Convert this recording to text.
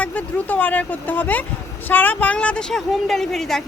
লাগবে দ্রুত অর্ডার করতে হবে। সারা বাংলাদেশে হোম ডেলিভারি। দেখেন।